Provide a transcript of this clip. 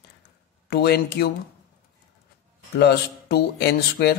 Two n cube plus two n square.